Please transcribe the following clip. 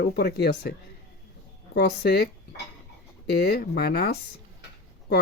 উপরে কি আছে? Cosec A minus.